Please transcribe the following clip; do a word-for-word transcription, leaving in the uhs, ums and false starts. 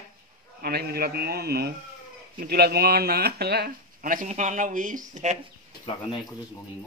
Ana sing menculat ngono. Menculat ngono lah. Ana sing ngono wis. Belakangnya khusus ngomong.